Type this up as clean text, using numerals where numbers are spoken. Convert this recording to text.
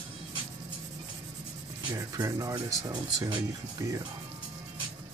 Yeah, if you're an artist, I don't see how you could be a